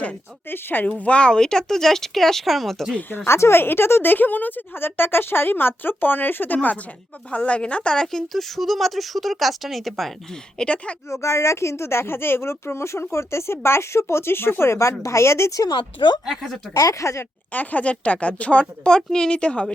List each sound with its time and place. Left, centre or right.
0.4 s speech: left; by 2.8 s centre
3.2 s speech: left
3.6 s speech: left
7.3 s speech: left
7.9 s speech: centre
10.6 s speech: left
11.1 s speech: left
14.6 s a woman's voice: left
16.2 s speech: centre
16.9 s speech: left
17.5 s speech: left